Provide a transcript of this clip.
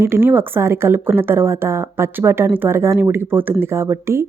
వీటిని ఒకసారి కలుపుకున్న తర్వాత పచ్చి బఠానీ త్వరగానే ఉడికిపోతుంది కాబట్టి.